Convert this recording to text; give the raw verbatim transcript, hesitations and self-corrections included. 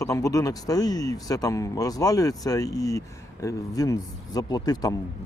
Там будинок старий, і все там розвалюється, і е, він заплатив там.